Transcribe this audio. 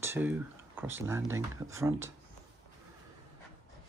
2, across the landing at the front.